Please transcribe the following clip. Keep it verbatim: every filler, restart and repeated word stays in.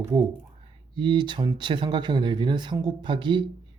이 전체 삼각형의 넓이는 삼 곱하기.